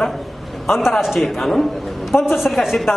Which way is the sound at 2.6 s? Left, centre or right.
Centre.